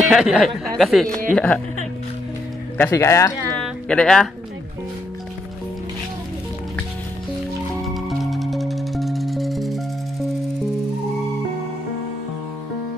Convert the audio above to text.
Ya, kasih. Ya. Kasih, Kak, ya. Ya. Oke, Dek, ya.